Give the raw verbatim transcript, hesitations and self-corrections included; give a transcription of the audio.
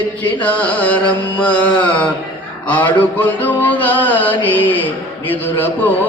తెచ్చినారమ్మ, ఆడుకొందువు గాని నిదురపో.